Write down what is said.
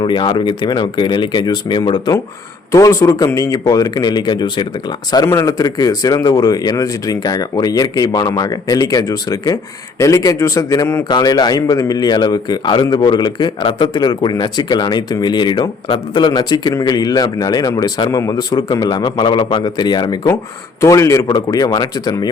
ஆரோக்கியத்தையுமே நமக்கு நெல்லிக்காய் ஜூஸ் மேம்படுத்தும். தோல் சுருக்கம் நீங்கி போவதற்கு நெல்லிக்காய் ஜூஸ் எடுத்துக்கலாம். சரும நலத்திற்கு சிறந்த ஒரு எனர்ஜி ட்ரிங்காக, ஒரு இயற்கை பானமாக நெல்லிக்காய் ஜூஸ் இருக்கு. நெல்லிக்காய் ஜூஸை தினமும் காலையில் 50 மில்லி அளவுக்கு அருந்துபவர்களுக்கு ரத்தத்தில் இருக்கக்கூடிய நச்சுக்கள் அனைத்தும் வெளியேறிடும். ரத்தத்தில் நச்சு கிருமிகள் இல்லை அப்படின்னாலே நம்மளுடைய சருமம் வந்து சுருக்கம் இல்லாமல் பளபளப்பாக தெரிய ஆரம்பிக்கும். தோலில் ஏற்படக்கூடிய வறட்சித்தன்மையும்